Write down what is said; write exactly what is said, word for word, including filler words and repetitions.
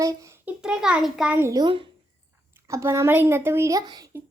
ഇത്രേ കാണിക്കാനുള്ളൂ. അപ്പോൾ നമ്മൾ ഇന്നത്തെ വീഡിയോ.